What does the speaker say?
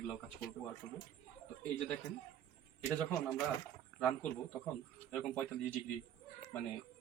এগুলো কাজ করবে, ওয়ার্ক করবে। তো এই যে দেখেন, এটা যখন আমরা রান করব তখন এরকম 45 ডিগ্রি মানে।